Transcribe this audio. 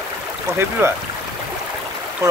これヘビは。